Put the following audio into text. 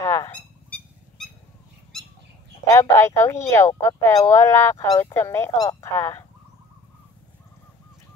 ค่ะ ถ้าใบเขาเหี่ยวก็แปลว่ารากเขาจะไม่ออกค่ะ